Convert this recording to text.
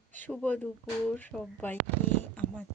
শুভ দুপুর সবাইকে। আমার।